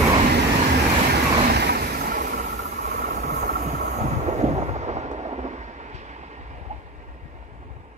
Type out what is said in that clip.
(no speech)